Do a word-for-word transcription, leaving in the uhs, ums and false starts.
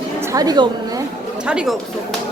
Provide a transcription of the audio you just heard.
자리가 없네. 자리가 없어.